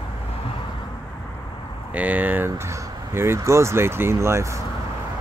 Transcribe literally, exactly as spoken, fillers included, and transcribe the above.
And here it goes lately in life.